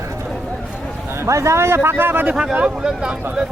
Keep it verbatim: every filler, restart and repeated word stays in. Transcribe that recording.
ভাই যাবে যে ফাঁকা বাদি ফাঁকা।